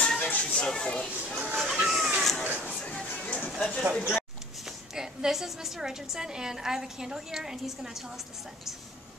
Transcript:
She thinks she's so cool. Okay, this is Mr. Richardson, and I have a candle here, and he's going to tell us the scent.